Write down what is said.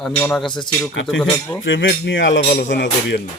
আমি ওনার কাছে চিরকৃতজ্ঞ থাকবো। পেমেন্ট নিয়ে আলাপ আলোচনা করিয়েন না।